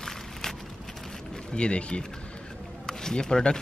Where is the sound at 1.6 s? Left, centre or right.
Left.